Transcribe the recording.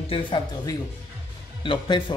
Interesante, os digo. Los pesos.